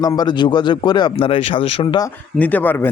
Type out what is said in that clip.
নাম্বারে যোগাযোগ করে আপনারা এই সাজেশনটা নিতে পারবেন।